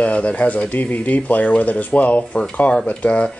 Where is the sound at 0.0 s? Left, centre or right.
Left.